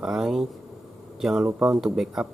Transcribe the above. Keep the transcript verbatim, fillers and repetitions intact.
I. Jangan lupa untuk backup.